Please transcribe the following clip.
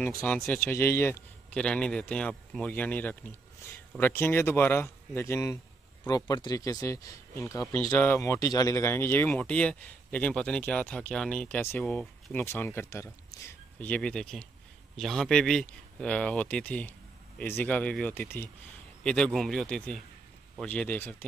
नुकसान से अच्छा यही है कि रहने देते हैं, आप मुर्गियाँ नहीं रखनी। अब रखेंगे दोबारा, लेकिन प्रॉपर तरीके से इनका पिंजरा मोटी जाली लगाएंगे। ये भी मोटी है, लेकिन पता नहीं क्या था क्या नहीं, कैसे वो नुकसान करता रहा। तो ये भी देखें, यहाँ पे भी होती थी, इस जगह पे भी होती थी, इधर घूम रही होती थी। और ये देख सकते हैं।